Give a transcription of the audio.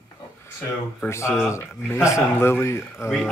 So versus Mason Lilly.